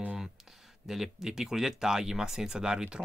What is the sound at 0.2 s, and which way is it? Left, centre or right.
Speech, centre.